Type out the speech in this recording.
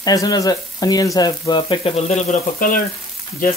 As soon as the onions have picked up a little bit of a color, just